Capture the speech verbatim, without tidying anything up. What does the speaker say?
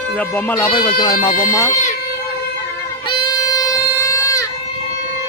ఇలా బొమ్మ లోపలికి వెళ్తున్నది మా బొమ్మ.